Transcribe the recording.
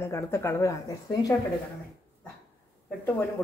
കറുത്ത കളർ കാണുന്നത്. സ്ക്രീൻഷോട്ട് എടുക്കണമേ. കെട്ട് പോലും.